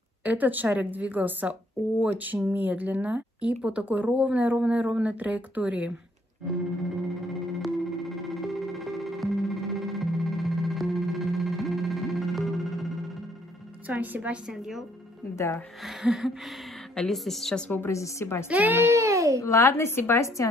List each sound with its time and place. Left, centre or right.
0.2 s speech: right
7.6 s music: centre
13.8 s speech: right
14.5 s music: centre
15.3 s a woman's voice: left
15.8 s music: centre
16.9 s a woman's voice: centre
17.2 s music: centre
17.7 s a woman's voice: left
18.5 s speech: right
18.8 s a child's voice: right
19.4 s a woman's voice: left